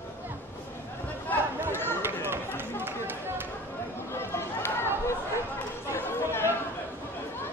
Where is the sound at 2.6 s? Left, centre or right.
Right.